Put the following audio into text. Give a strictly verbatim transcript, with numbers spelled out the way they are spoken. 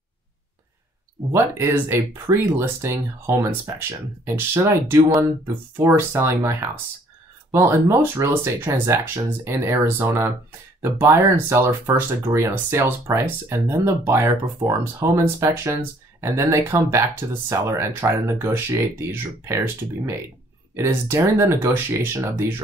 What is a pre-listing home inspection, and should I do one before selling my house? Well, in most real estate transactions in Arizona, the buyer and seller first agree on a sales price, and then the buyer performs home inspections, and then they come back to the seller and try to negotiate these repairs to be made. It is during the negotiation of these